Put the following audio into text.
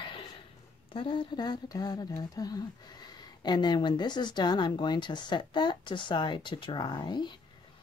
Da, da, da, da, da, da, da, da. And then when this is done, I'm going to set that aside to dry.